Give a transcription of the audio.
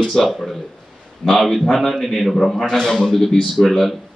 నిరుత్సాహపడలేదు. నా విధానాన్ని నేను బ్రహ్మాండంగా ముందుకు తీసుకువెళ్ళాలి.